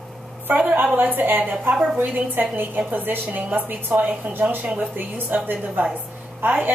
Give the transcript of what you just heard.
Further, I would like to add that proper breathing technique and positioning must be taught in conjunction with the use of the device.